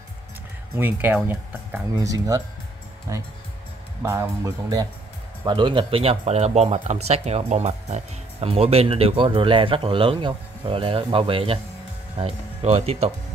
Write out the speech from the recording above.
Nguyên keo nha, tất cả nguyên zin hết. Đấy, 30 con đen và đối nghịch với nhau. Và đây là bo mạch âm sắt nha, bo mạch. Đấy. Và mỗi bên nó đều có relay rất là lớn nhau, relay bảo vệ nha. Đấy. Rồi tiếp tục.